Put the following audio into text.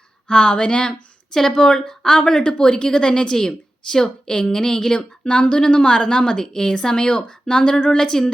അവന് ചിലപ്പോൾ അവളിട്ട് പൊരിക്കുക തന്നെ ചെയ്യും. ഷോ, എങ്ങനെയെങ്കിലും നന്ദുനൊന്ന് മറന്നാൽ മതി. ഏത് സമയവും നന്ദനോടുള്ള ചിന്ത.